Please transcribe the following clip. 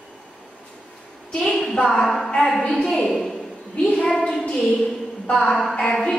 Take bath every day. We have to take bath every